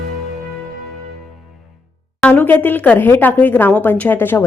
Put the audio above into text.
तालुक्यातील कऱ्हे टाकळी ग्रामपंचायतीच्या.